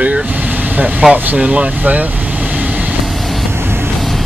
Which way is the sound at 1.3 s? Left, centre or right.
Right.